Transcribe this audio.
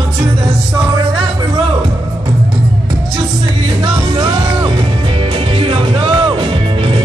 To that story that we wrote. Just say you don't know, you don't know.